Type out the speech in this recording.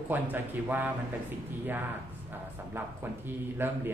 คนจะคิดว่ามันเป็นสิ่งที่ยากสำหรับคนที่เริ่มเรียน